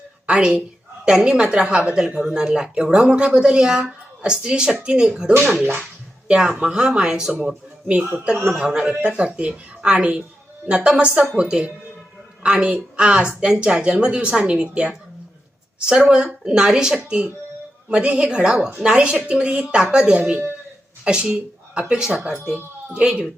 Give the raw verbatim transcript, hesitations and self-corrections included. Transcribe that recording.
आणि त्यांनी मात्र हा बदल घडवून आणला. एवढा मोठा बदल या स्त्री शक्तीने घडवून आणला. त्या महामायेसमोर मी कृतज्ञ भावना व्यक्त करते आणि नतमस्तक होते. आणि आज त्यांच्या जन्मदिवसानिमित्त सर्व नारी शक्तीमध्ये हे घडावं, नारी शक्तीमध्ये ही ताकद यावी अशी अपेक्षा करते. जय ज्योती.